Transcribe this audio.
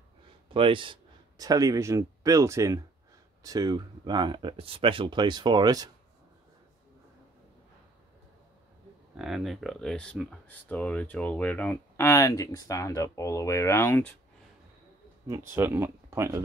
place. Television built in to that special place for it. And they've got this storage all the way around, and you can stand up all the way around. Not certain what point of